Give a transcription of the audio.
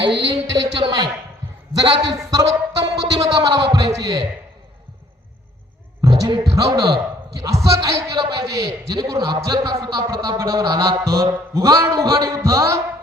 Highly intellectual mind, जगातील सर्वोत्तम बुद्धिमत्ता मला वापरायची आहे. राजाने ठरवलं की असं काही केलं पाहिजे जेणेकरून अफजल खान स्वतः प्रतापगडावर आला तर उघड उघड युद्ध.